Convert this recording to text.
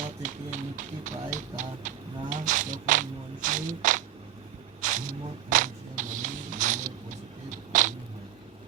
থেকে মুক্তি পায় না, তখন মানুষের মনে মনের পজিটিভ তৈরি হয়।